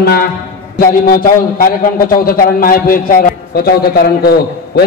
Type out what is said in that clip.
म कार्यक्रमको चौथो चरणमा आइपुगेको छ र चौथो चरणको।